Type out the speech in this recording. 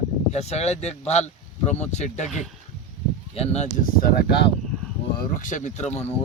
ह्या सगळ्या देखभाल प्रमोद शेठ ढगे यांना जे सारा गाव वृक्षमित्र म्हणून.